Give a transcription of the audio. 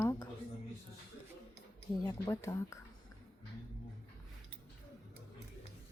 Якби так.